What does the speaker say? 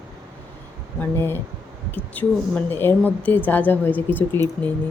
মানে কিচ্ছু, মানে এর মধ্যে যা যা হয়েছে কিছু ক্লিপ নেইনি।